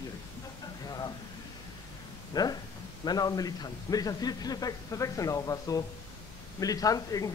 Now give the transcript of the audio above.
Schwierig. Ja. Ne? Männer und Militanz. Militanz, viele, viele verwechseln da auch was so. Militanz irgendwie.